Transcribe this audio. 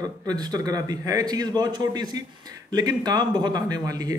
Register करा दी। है चीज़ बहुत छोटी सी, लेकिन काम बहुत आने वाली है।